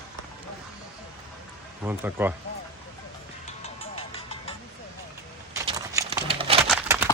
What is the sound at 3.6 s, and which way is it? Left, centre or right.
Music, centre.